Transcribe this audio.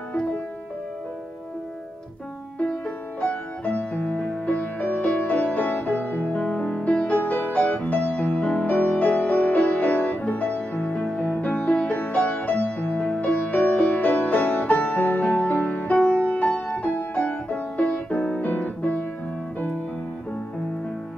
(no speech)